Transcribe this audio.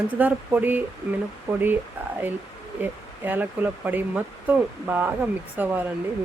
పంచదార పొడి, మినప్పొడి, యాలకుల పొడి మొత్తం బాగా మిక్స్ అవ్వాలండి.